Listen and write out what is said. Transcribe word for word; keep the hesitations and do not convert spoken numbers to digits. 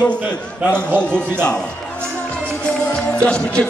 Naar een halve finale. Jaspertje.